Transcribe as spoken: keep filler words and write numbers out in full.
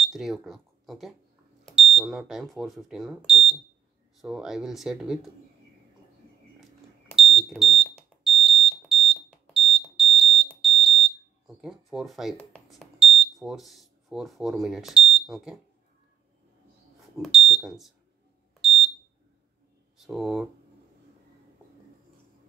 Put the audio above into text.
Three o'clock. Okay, so now time four fifteen. Okay, so I will set with decrement. Okay, four five four four four minutes. Okay, seconds. So.